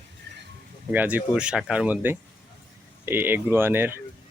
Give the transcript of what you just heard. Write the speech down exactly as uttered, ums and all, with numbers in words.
গাজীপুর শাখার মধ্যে এই এগ্রোয়ানের।